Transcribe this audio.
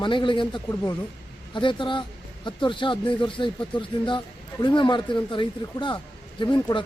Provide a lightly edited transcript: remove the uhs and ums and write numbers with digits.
ಮನೆಗಳಿಗೆ ಅಂತ ಕೊಡ್ಬೋದು. ಅದೇ ಥರ 10 ವರ್ಷ, 15 ವರ್ಷ, 20 ವರ್ಷದಿಂದ ಉಳುಮೆ ಮಾಡ್ತೀರಂಥ ರೈತರಿಗೆ ಕೂಡ ಜಮೀನು ಕೊಡೋಕ್ಕೆ.